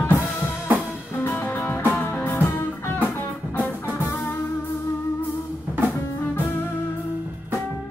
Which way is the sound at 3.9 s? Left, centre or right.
Left.